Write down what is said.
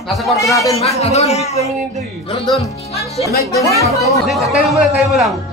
Nasa kwarto natin, ma. Doon. Meron doon. Mike, doon sa kwarto. Hindi, tayo mo lang, tayo mo lang.